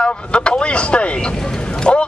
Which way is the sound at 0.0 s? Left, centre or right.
Left.